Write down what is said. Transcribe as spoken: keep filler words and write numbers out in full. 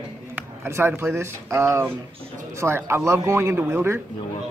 I decided to play this. Um, so I, I love going into Wielder.